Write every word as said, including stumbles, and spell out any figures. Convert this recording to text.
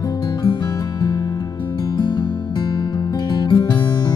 (no speech)